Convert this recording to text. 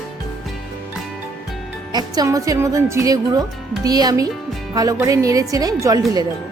1 চামচের মতন জিরে গুঁড়ো দিয়ে আমি ভালো করে নেড়ে চেড়ে জল ঢেলে দেবো।